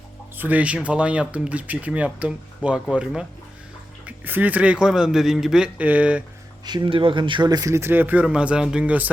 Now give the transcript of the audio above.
Su değişim falan yaptım, dip çekimi yaptım bu akvaryuma. Filtreyi koymadım dediğim gibi. Şimdi bakın şöyle filtre yapıyorum ben zaten dün gösterdim.